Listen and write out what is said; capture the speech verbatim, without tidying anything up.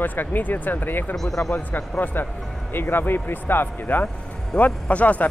Как медиа-центры, некоторые будут работать как просто игровые приставки, да. Ну вот, пожалуйста.